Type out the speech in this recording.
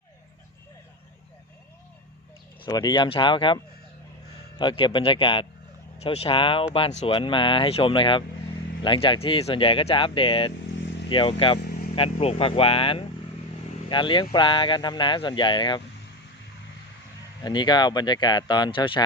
สวัสดียามเช้าครับ ก็เก็บบรรยากาศ เช้าๆบ้านสวนมาให้ชมนะครับ หลังจากที่ส่วนใหญ่ก็จะอัปเดตเกี่ยวกับการปลูกผักหวาน การเลี้ยงปลาการทำนาส่วนใหญ่นะครับ อันนี้ก็เอาบรรยากาศตอนเช้า